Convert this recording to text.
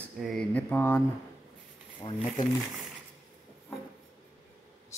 A Nippon or Nippon.